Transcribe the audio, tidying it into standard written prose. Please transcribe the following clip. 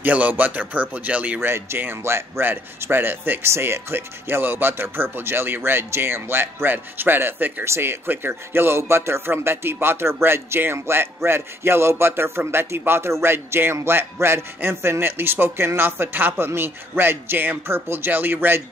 Yellow butter, purple jelly, red jam, black bread. Spread it thick, say it quick. Yellow butter, purple jelly, red jam, black bread. Spread it thicker, say it quicker. Yellow butter from Betty Botter, bread jam, black bread. Yellow butter from Betty Botter, red jam, black bread. Infinitely spoken off the top of me. Red jam, purple jelly, red.